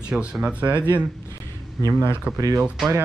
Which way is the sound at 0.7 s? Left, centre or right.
Left.